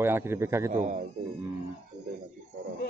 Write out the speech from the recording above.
Yang lagi dipegang itu. Nah, itu. Itu lagi sorong.